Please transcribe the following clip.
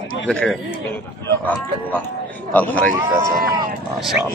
بخير، بارك الله. الخريفات ما شاء الله.